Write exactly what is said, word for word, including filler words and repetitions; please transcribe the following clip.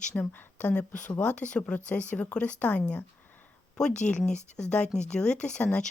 Та не псуватись у процесі використання. Подільність – здатність ділитися на.